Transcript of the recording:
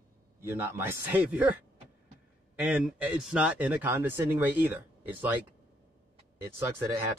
You're not my savior. And it's not in a condescending way either. It's like, it sucks that it had